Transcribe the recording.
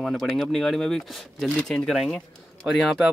करवाने पड़ेंगे अपनी गाड़ी में भी, जल्दी चेंज कराएंगे। और यहाँ पे आप।